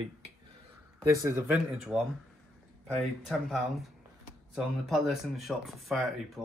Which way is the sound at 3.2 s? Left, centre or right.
Centre.